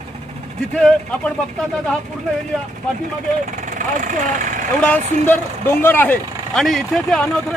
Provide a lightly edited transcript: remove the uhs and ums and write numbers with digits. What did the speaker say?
जिथे आपण बघतात हा पूर्ण एरिया पाठीमागे आज एवढा सुंदर डोंगर आहे आणि इथे जे अनऑथराईज.